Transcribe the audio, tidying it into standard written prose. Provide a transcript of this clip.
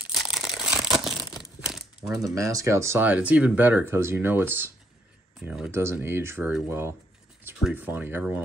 Wearing the mask outside. It's even better because you know it's, you know, it doesn't age very well. It's pretty funny. Everyone